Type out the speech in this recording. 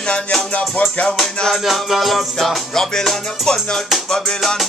Nah nyam no pork and we nah nyam no lobster. Babylon bun out the Babylon.